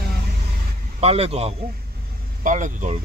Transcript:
빨래도 하고 빨래도 널고.